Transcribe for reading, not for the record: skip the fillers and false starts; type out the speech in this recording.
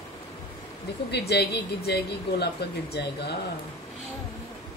देखो गिर जाएगी, गिर जाएगी, गोल आपका गिर जाएगा।